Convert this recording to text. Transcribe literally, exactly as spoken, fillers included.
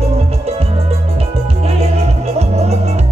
Ya llegó.